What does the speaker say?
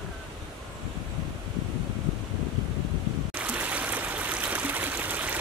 (no speech)